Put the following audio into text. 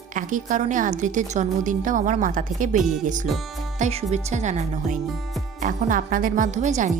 একই কারণে আদ্রিতের জন্মদিনটাও আমার মাথা থেকে বেরিয়ে গেছিলো, তাই শুভেচ্ছা জানানো হয়নি। এখন আপনাদের মাধ্যমে জানিয়ে।